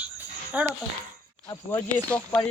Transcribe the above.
હેડો તો. આ ભુવાજી શોખ પાડી.